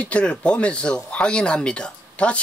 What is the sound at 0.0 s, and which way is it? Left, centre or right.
Speech, centre.